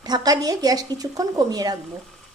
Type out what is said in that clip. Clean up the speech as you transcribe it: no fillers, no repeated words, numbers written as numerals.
ঢাকা দিয়ে গ্যাস কিছুক্ষণ কমিয়ে রাখবো।